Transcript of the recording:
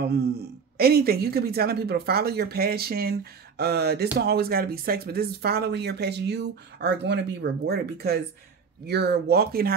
Anything. You could be telling people to follow your passion. This don't always got to be sex, but this is following your passion. You are going to be rewarded because you're walking how